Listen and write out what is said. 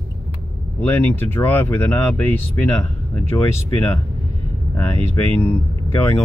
Learning to drive with an RB spinner, a Joyspinner. He's been going